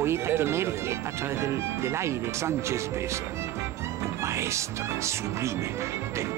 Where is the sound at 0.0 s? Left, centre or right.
Right.